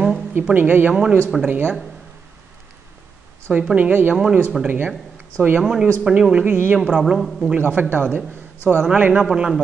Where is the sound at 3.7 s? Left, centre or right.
Right.